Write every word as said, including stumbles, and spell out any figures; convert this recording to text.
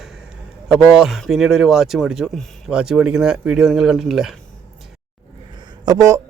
അപ്പോൾ പിന്നീട് ഒരു വാച്ച് മേടിച്ചു. വാച്ച് മേടിക്കുന്ന വീഡിയോ നിങ്ങൾ കണ്ടിട്ടില്ലേ? അപ്പോൾ.